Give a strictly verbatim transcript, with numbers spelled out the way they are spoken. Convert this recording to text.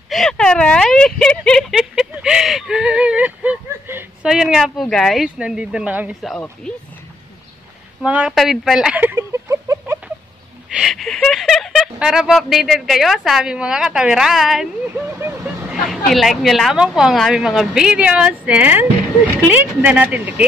Aray! So, yun nga po guys, nandito na kami sa office. Mga katawid pala. Para po updated kayo sa aming mga katawiran. I-like nyo lamang po ang aming mga videos and click the notification.